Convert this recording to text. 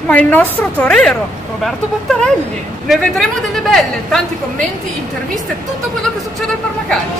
Ma il nostro torero, Roberto Bottarelli. Ne vedremo delle belle, tanti commenti, interviste, tutto quello che succede al Parma Calcio.